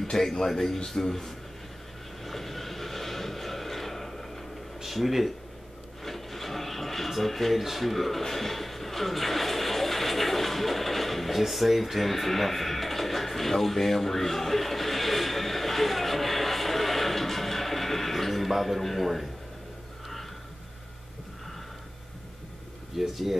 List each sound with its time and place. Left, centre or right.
0.2 s a man's voice: centre
2.2 s vehicle: centre
4.8 s speech: centre
6.0 s rub: centre
7.6 s speech: centre
8.2 s music: centre
22.9 s speech: centre